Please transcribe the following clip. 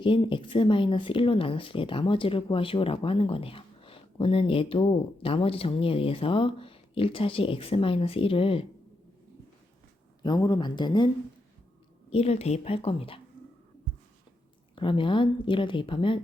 X-1로 나눴을 때 나머지를 구하시오라고 하는 거네요. 그거는 얘도 나머지 정리에 의해서 1차식 x-1을 0으로 만드는 1을 대입할 겁니다. 그러면 1을 대입하면